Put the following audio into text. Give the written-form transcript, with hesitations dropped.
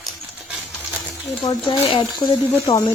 এ পর্যায়ে অ্যাড করে দিব টমেটো।